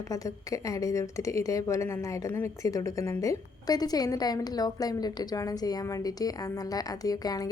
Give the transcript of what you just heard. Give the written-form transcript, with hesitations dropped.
അപ്പോൾ അതൊക്കെ ആഡ് ചെയ്ത് കൊടുത്തിട്ട് ഇതേപോലെ നന്നായിട്ടൊന്ന് മിക്സ് ചെയ്ത് കൊടുക്കുന്നുണ്ട്. അപ്പോൾ ഇത് ചെയ്യുന്ന ടൈമിൽ ലോ ഫ്ലെയിമിലിട്ടിട്ട് വേണം ചെയ്യാൻ വേണ്ടിയിട്ട്. നല്ല അധികമൊക്കെ ആണെങ്കിൽ.